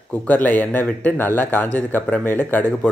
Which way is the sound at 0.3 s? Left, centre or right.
Left.